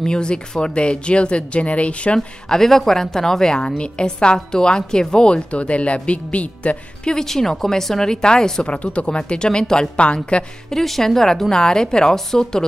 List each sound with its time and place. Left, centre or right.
0.0 s a woman's voice: left
2.1 s a woman's voice: centre; by 6.8 s left
7.1 s a woman's voice: centre
8.6 s a woman's voice: left
10.7 s a woman's voice: centre
11.5 s a woman's voice: centre